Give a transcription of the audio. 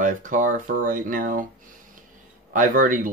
Car for right now. I've already